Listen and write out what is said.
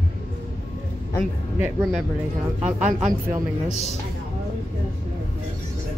Remember, Nathan, I'm filming this.